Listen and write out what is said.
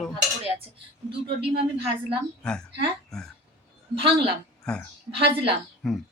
ভাত পড়ে আছে। দুটো ডিম আমি ভাজলাম। হ্যাঁ। হ্যাঁ, ভাঙলাম, ভাজলাম। হুম।